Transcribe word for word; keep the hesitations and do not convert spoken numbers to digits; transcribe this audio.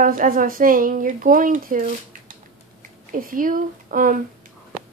As I was saying, you're going to, if you, um,